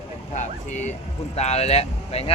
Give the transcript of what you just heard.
เป็นภาพที่คุ้นตาเลยแหละไปงาน